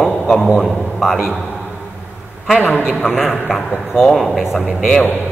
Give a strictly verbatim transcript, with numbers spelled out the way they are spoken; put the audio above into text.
คอมมูนปารีส ภายหลังยึดอำนาจการปกครองได้สำเร็จแล้ว